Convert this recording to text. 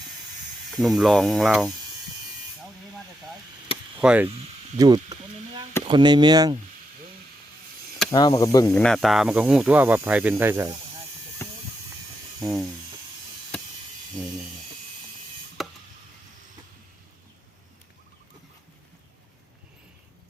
หนุ่มหล่อของเรา ค่อยอยู่ คนในเมือง อ้าว มันก็เบิ่งหน้าตา มันก็ฮู้ตั๊วว่าไผเป็นไทใส นี่ๆ